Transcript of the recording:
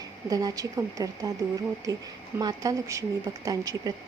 धनाची कमतरता दूर होते. माता लक्ष्मी भक्तांची.